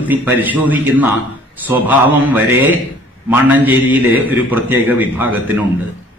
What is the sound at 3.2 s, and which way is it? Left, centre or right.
A man's voice, centre.